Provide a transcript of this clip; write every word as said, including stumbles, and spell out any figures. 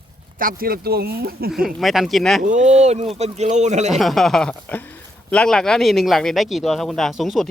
จับทีละตัว ไม่ทันกินนะ โอ้ยนู่นเป็นกิโลนั่นเลย หลักๆแล้วนี่หนึ่งหลักนี่ได้กี่ตัวครับคุณตาสูงสุด